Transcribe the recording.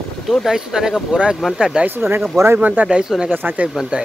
तो 200-250 दाने का बोरा एक बनता है, 250 दाने का बोरा भी बनता है, 250 दाने का सांचा भी बनता है।